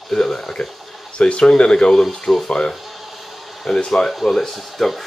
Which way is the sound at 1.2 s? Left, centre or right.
Centre.